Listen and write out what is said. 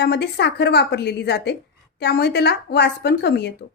यामध्ये साखर वापरलेली जाते, त्यामुळे त्याला वास पण कमी येतो.